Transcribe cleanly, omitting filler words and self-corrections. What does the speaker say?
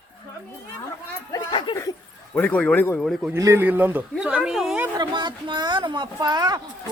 ಒಳಿಕೋಗಿ, ಒಳಿಕೋಗಿ, ಒಳಿಕೋಗಿ. ಇಲ್ಲಿ, ಇಲ್ಲಿ, ಇಲ್ಲೊಂದು. ಸ್ವಾಮಿ ಪರಮಾತ್ಮ ನಮ್ಮಪ್ಪ.